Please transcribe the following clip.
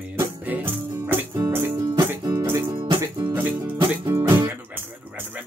In a pear. Rabbit, rabbit, rabbit, rabbit, rabbit, rabbit, rabbit, rabbit, rabbit, rabbit, rabbit, rabbit.